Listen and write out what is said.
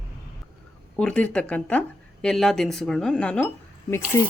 ಹುರಿದಿರ್ತಕ್ಕಂಥ ಎಲ್ಲ ದಿನಸುಗಳನ್ನು ನಾನು ಮಿಕ್ಸಿ.